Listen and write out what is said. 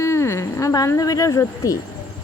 আমার বান্ধবীটাও সত্যি।